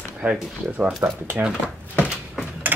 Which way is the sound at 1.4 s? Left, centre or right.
Centre.